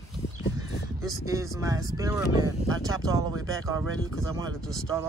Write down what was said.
This is my spearmint. I chopped all the way back already because I wanted to just start